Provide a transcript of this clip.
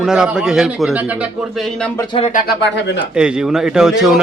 ওনারা আপনাকে হেল্প করে দিবে। কেনাকাটা করবে, এই নাম্বার ছাড়া টাকা পাঠাবে না। এই যে এটা হচ্ছে।